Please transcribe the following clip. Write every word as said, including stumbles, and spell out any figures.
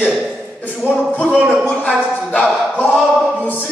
If you want to put on a good attitude, that God, you see.